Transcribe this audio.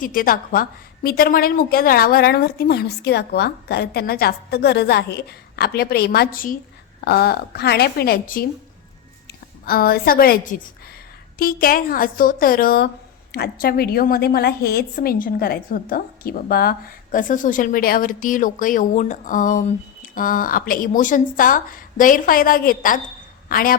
तिथे दाखवा. मी तर म्हणेल मुक्या जनावरांवरती माणुसकी दाखवा, कारण त्यांना जास्त गरज आहे आपल्या प्रेमाची, खाण्यापिण्याची, सगळ्याचीच. ठीक आहे, असो. तर आजच्या व्हिडिओमध्ये मला हेच मेन्शन करायचं होतं की बाबा कसं सोशल मीडियावरती लोक येऊन आपल्या इमोशन्सचा गैरफायदा घेतात आणि.